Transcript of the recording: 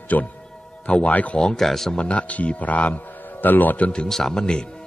จน ถวายของแก่สมณะชีพราหมณ์ตลอดจนถึงสามเณร